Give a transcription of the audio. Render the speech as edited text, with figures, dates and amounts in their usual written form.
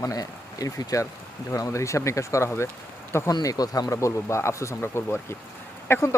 মানে in future যখন আমাদের হিসাব নিকাশ করা হবে তখন এই কথা আমরা বলবো বা আফসোস আমরা করবো আর কি। এখন তো।